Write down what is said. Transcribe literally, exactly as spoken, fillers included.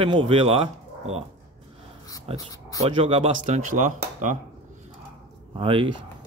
Remover lá, ó lá. Pode jogar bastante lá, tá? Aí.